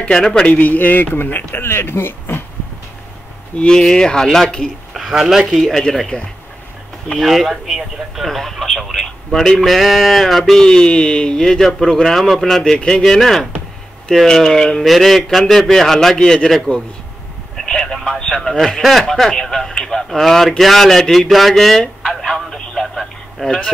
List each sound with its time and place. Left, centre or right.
0.3 s a man's voice: left
0.6 s speech: left
1.6 s speech: left
3.5 s a man's voice: left
4.9 s speech: centre
5.5 s speech: centre
16.7 s speech: left
17.6 s speech: centre
18.8 s speech: centre
21.1 s telephone: centre